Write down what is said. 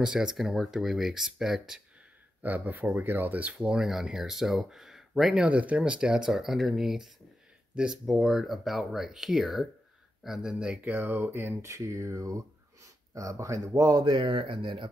Thermostat's going to work the way we expect before we get all this flooring on here. So right now the thermostats are underneath this board about right here, and then they go into behind the wall there, and then up.